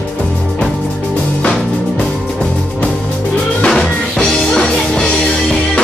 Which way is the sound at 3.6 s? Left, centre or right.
Centre.